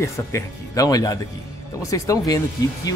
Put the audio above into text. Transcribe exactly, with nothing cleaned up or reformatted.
Essa terra aqui, dá uma olhada aqui. Então vocês estão vendo aqui que